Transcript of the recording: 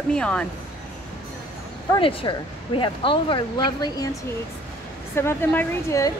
Me on. Furniture. We have all of our lovely antiques. Some of them I redid.